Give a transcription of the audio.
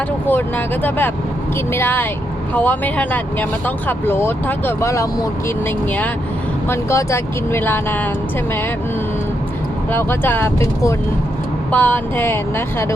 ทุกคนนะก็จะแบบกินไม่ได้ เพราะว่าไม่ถนัดไงมันต้องขับรถ ถ้าเกิดว่าเรามัวกินอะไรเงี้ย มันก็จะกินเวลานานใช่ไหม เราก็จะเป็นคน ป้อนแทนนะคะ